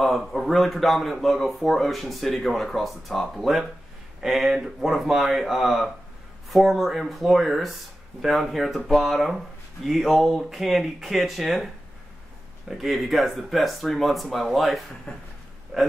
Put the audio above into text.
A really predominant logo for Ocean City going across the top lip. And one of my former employers down here at the bottom, Ye Olde Kandy Kitchen. I gave you guys the best 3 months of my life. And